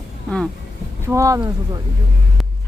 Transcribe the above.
응. 좋아하는 소설이죠.